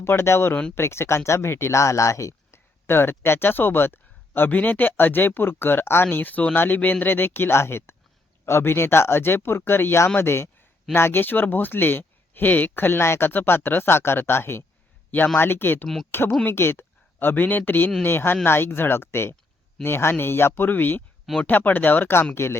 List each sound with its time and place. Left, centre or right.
0.0 s speech: left
2.8 s speech: left